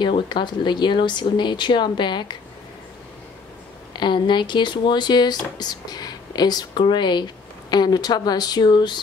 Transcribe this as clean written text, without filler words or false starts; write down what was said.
Here we got the yellow signature on back, and Nike swooshes is gray, and the top of shoes.